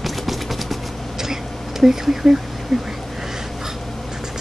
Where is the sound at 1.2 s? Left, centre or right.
Centre.